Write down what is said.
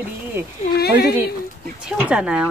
벌들이 채우잖아요.